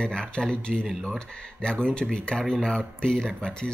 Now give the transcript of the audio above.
Are actually doing a lot. They are going to be carrying out paid advertisement.